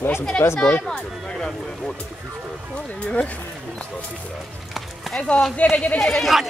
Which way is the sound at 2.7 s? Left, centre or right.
Left.